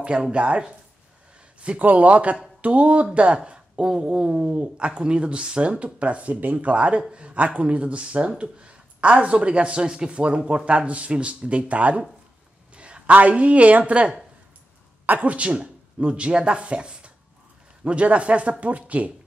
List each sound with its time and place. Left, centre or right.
0.0 s speech: right